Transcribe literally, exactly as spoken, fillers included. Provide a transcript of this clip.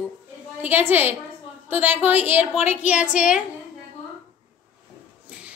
ঠিক আছে? তো দেখো, এরপরে কি আছে?